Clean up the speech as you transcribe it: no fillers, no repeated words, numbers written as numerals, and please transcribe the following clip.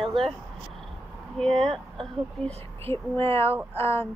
Yeah, I hope you keep well and.